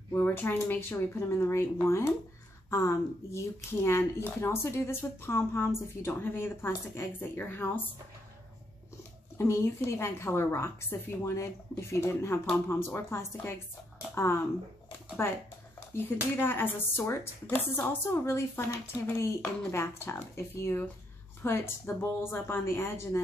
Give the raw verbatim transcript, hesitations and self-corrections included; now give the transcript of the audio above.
Where we're trying to make sure we put them in the right one. Um, you can, you can also do this with pom-poms if you don't have any of the plastic eggs at your house. I mean, you could even color rocks if you wanted, if you didn't have pom-poms or plastic eggs. Um, but you could do that as a sort. This is also a really fun activity in the bathtub. If you put the bowls up on the edge and then